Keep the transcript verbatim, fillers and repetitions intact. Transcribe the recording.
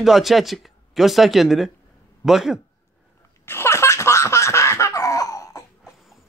Şimdi açığa çık. Göster kendini. Bakın.